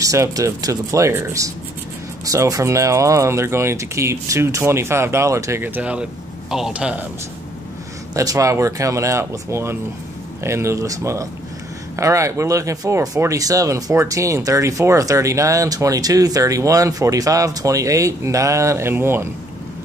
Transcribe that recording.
Receptive to the players. So from now on, they're going to keep two $25 tickets out at all times. That's why we're coming out with one end of this month. All right, we're looking for 47, 14, 34, 39, 22, 31, 45, 28, 9, and 1.